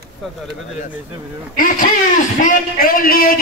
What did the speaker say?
200.057.